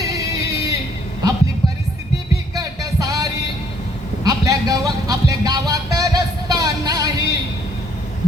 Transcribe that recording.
आपली परिस्थिती बिकट सारी, आपल्या गावात रस्ता नाही.